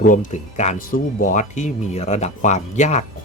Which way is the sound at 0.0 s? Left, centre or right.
Left.